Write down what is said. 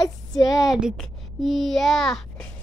السارق. ياه.